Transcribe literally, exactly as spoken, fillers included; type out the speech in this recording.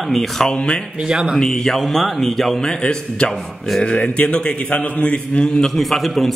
Ni Jaume, ni Jaume, ni Jaume, ni Jaume, es Jaume. Eh, entiendo que quizá no es muy, no es muy fácil pronunciar.